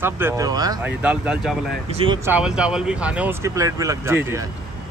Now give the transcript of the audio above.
सब देते हो हैं? हाँ, ये दाल चावल है। किसी को चावल भी खाने हो उसकी प्लेट भी लग जाती है।